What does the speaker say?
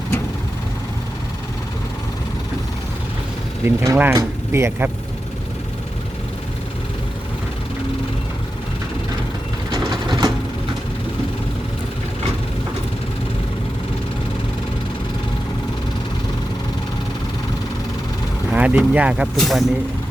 ดินข้างล่างเปียกครับ หาดินยากครับทุกวันนี้